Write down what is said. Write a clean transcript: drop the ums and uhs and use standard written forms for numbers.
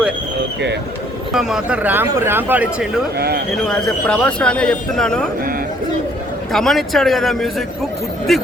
Okay. మాత్రం ramp ramp ఆడిచ్చిండు. నేను as a Prabhas fan చెప్తున్నాను, తమన్ ఇచ్చాడు కదా మ్యూజిక్, గుద్ది.